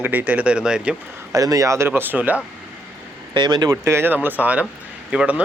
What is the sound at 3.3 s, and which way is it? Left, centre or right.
Speech, right.